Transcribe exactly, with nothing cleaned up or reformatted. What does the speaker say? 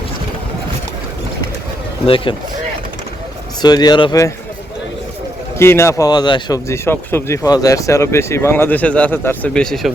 দেখেন সৌদি আরবে কি না পাওয়া যায় সবজি, সব সবজি পাওয়া যায়, এর চেয়ে আরো বেশি বাংলাদেশে যা আছে তার চেয়ে বেশি সবজি।